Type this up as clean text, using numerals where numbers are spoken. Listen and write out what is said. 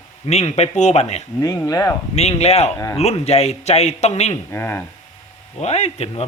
นิ่งไปปูบัดเนี่ย นิ่งแล้ว นิ่งแล้ว รุ่นใหญ่ใจต้องนิ่ง โอ้ยจนว่า